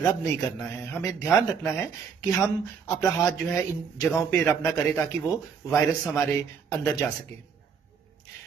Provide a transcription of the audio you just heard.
रब नहीं करना है। हमें ध्यान रखना है कि हम अपना हाथ जो है इन जगहों पे रब ना करें ताकि वो वायरस हमारे अंदर जा सके।